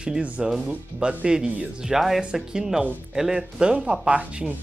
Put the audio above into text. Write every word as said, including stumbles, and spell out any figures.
Utilizando baterias. Já essa aqui não, ela é tanto a parte